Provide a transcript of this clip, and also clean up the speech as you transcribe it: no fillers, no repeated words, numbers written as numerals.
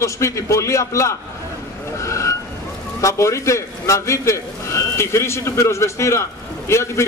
Το σπίτι, πολύ απλά. Θα μπορείτε να δείτε τη χρήση του πυροσβεστήρα ή.